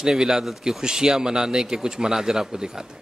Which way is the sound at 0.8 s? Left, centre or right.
Centre.